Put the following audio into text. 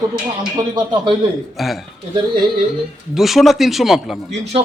এতটুকু আন্তরিকতা হইলে এদের এই 200 না 300 মাপলাম। 300।